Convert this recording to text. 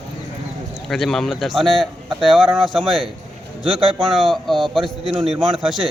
આજે મામલતદાર અને આ તહેવારોના સમયે જો કંઈ પણ પરિસ્થિતિનું નિર્માણ થશે.